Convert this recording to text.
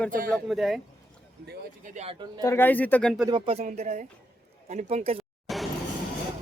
ब्लॉकमध्ये आहे. तर गाईज, इथं गणपती बाप्पाचं मंदिर आहे आणि पंकज.